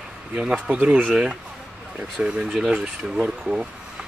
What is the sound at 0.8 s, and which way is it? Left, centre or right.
Speech, right.